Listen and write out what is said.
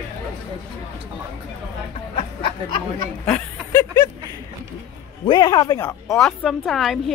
Good morning. We're having an awesome time here.